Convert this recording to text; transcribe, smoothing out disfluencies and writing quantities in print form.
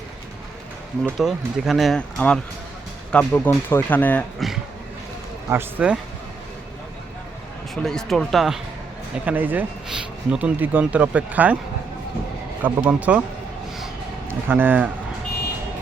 মূলত যেখানে আমার কাব্যগ্রন্থ এখানে আসছে। আসলে স্টলটা এখানে এই যে নতুন দিগন্তের অপেক্ষায় কাব্যগ্রন্থ এখানে।